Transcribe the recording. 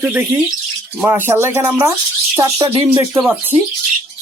একটু দেখি, মাশাআল্লাহ, এখানে আমরা চারটা ডিম দেখতে পাচ্ছি।